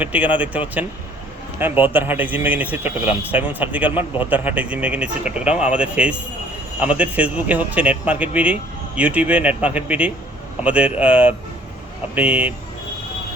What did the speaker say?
ঠিকানা দেখতে পাচ্ছেন, হ্যাঁ, বহদ্দারহাট এক্সিম ব্যাংকের নিচে Chittagong, Simon surgical mart, Bahaddarhat Exim ব্যাংকের নিচে চট্টগ্রাম। আমাদের ফেসবুকে হচ্ছে net market BD, ইউটিউবে net market BD. আমাদের আপনি।